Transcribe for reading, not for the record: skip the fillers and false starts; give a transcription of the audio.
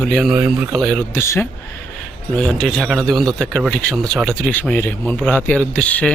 ধুলিয়া নরেন্দ্রপুর কালাইয়ের উদ্দেশ্যে। নৌযানটি ঢাকা নদী বন্দর ত্যাগ করবে ঠিক সন্ধ্যা 6টা 30 মিনিটে। মনপুরা হাতিয়ার উদ্দেশ্যে।